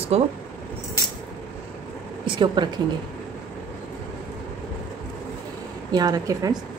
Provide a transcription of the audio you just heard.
इसको इसके ऊपर रखेंगे, यहाँ रख के फ्रेंड्स।